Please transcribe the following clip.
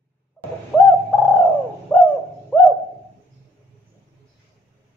(no speech)